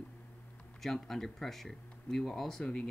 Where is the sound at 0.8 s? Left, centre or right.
Centre.